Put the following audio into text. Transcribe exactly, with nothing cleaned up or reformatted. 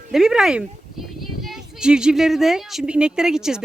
Değil mi İbrahim? Civcivleri de şimdi ineklere gideceğiz.